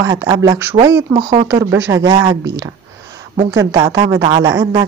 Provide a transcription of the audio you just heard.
وهتقابلك شوية مخاطر بشجاعة كبيرة. ممكن تعتمد على انك.